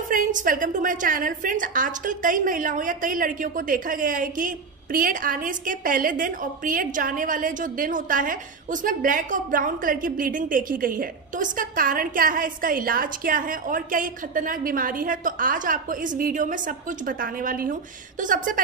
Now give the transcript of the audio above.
Friends, welcome to my channel. Friends, आजकल कई महिलाओं या कई लड़कियों को देखा गया है कि पीरियड आने के पहले दिन और पीरियड जाने वाले जो दिन होता है उसमें ब्लैक और ब्राउन कलर की ब्लीडिंग देखी गई है। तो इसका कारण क्या है, इसका इलाज क्या है और क्या ये खतरनाक बीमारी है, तो आज आपको इस वीडियो में सब कुछ बताने वाली हूँ। तो सबसे पहले